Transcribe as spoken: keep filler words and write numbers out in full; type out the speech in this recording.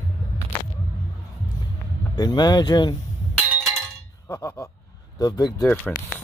Imagine the big difference.